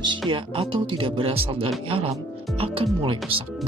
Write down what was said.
Manusia atau tidak berasal dari alam akan mulai rusak.